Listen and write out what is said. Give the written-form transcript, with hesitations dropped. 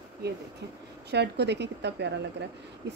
ये देखें शर्ट को देखें कितना प्यारा लग रहा है।